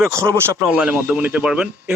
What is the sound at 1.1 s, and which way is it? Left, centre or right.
Speech, right.